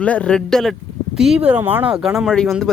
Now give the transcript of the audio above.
Red alert, தீவிரமான கனமழை வந்து.